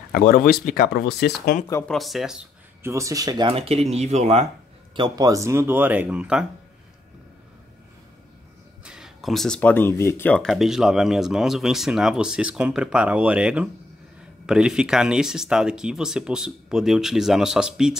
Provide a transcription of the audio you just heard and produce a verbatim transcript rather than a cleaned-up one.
Agora eu vou explicar para vocês como que é o processo de você chegar naquele nível lá, que é o pozinho do orégano, tá? Como vocês podem ver aqui, ó, acabei de lavar minhas mãos, eu vou ensinar vocês como preparar o orégano para ele ficar nesse estado aqui e você poder utilizar nas suas pizzas.